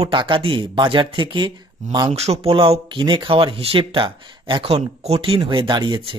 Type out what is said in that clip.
টাকা দিয়ে বাজার থেকে মাংস পোলাও কিনে খাওয়ার হিসেবটা এখন কঠিন হয়ে দাঁড়িয়েছে।